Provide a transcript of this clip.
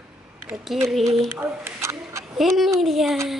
Ke kiri. Ini dia.